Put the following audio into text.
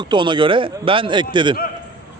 Yoktu ona göre. Ben ekledim.